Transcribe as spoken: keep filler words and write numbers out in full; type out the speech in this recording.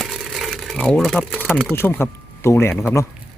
เอาแล้วครับท่านผู้ชมครับตัวแหลกนะครับเนาะ